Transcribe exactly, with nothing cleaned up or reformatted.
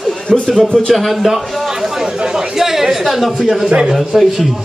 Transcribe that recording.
Mustafa, put your hand up. Yeah, yeah, yeah. Stand up for your hand up, man. Thank you.